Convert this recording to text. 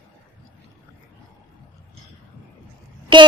K.